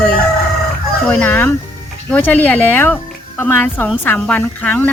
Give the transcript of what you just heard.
โชยน้ำโดยเฉลี่ยแล้วประมาณ 2-3 วันครั้ง